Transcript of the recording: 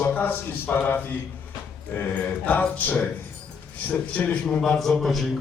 Łakacki z parafii Tarczek. Chcieliśmy mu bardzo podziękować.